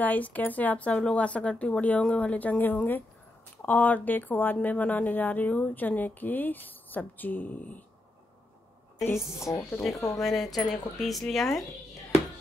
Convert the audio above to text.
Guys, कैसे आप सब लोग? आशा करती हूँ बढ़िया होंगे, भले चंगे होंगे। और देखो आज मैं बनाने जा रही हूँ चने की सब्जी। देखो मैंने चने को पीस लिया है।